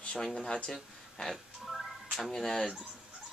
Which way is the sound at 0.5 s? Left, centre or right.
Left.